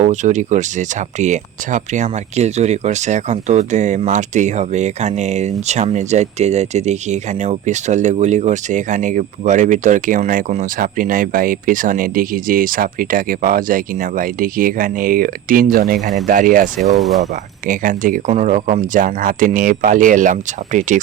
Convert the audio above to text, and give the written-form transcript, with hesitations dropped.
ও চুরি করছে, ছাপড়িয়ে ছাপড়ি আমার কিল চুরি করছে। এখন তো মারতেই হবে। এখানে সামনে যাইতে যাইতে দেখি এখানে ও পিস্তল দিয়ে গুলি করছে। এখানে ঘরের ভিতর কেউ নাই, কোনো ছাপড়ি নাই ভাই। পেছনে দেখি যে ছাপড়িটাকে পাওয়া যায় কিনা ভাই। দেখি এখানে তিনজন এখানে দাঁড়িয়ে আছে। ও বাবা, এখান থেকে কোনো রকম যান হাতে নিয়ে পালিয়ে এলাম। ছাপড়ি ঠিক।